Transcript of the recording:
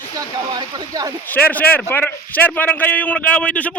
Sir, parang kayo yung nag-away doon sa